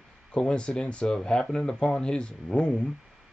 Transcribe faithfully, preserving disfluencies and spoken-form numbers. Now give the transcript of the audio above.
coincidence of happening upon his room.